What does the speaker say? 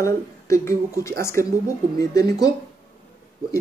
Alal tëggewu ko ci askan bu bokk, mais dañu ko.